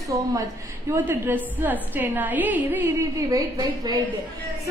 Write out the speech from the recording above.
So much. ಇವತ್ತು dress ಅಷ್ಟೇನಾ? ಏ ಇರಿ ಇರಿ ಇರಿ, wait wait wait.